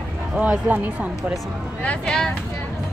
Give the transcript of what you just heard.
Oh, es la Nissan, por eso. Gracias.